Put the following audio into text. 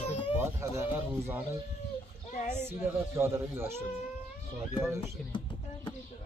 باید حداقل روزانه 30 دقیقه پیاده روی داشته باشیم. فعالیت داشته.